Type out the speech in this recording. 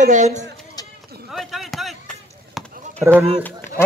Seconds.